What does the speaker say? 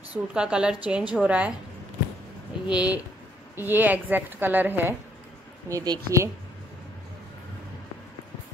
Suit का colour change हो रहा है, ये एग्जैक्ट कलर है, ये देखिए।